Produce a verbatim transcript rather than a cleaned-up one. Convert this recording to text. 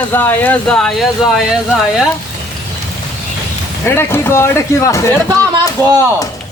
যায় যায় যায় যায়। এটা কি গো, এটা কি বাসে? এটা তো আমার ঘর।